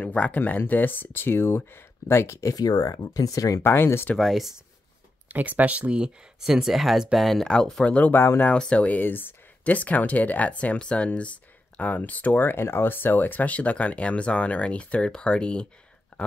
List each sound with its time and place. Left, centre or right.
0.0 s speech: centre; by 2.5 s left
2.5 s speech: left
3.6 s speech: left
4.2 s speech: centre
5.3 s speech: centre; by 8.5 s left
8.5 s speech: centre
16.1 s a sound: centre